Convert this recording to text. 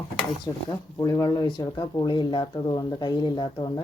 ഒഴിച്ചു കൊടുക്കുക. പുളിവെള്ളം ഒഴിച്ച് കൊടുക്കുക. പുളി ഇല്ലാത്തത് കൊണ്ട്, കയ്യിലില്ലാത്തത് കൊണ്ട്.